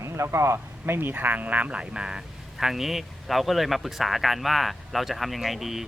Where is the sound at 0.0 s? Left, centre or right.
Right.